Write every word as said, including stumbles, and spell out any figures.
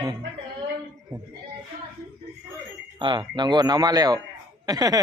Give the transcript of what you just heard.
อ่าน้องอ้นเอามาแล้ว.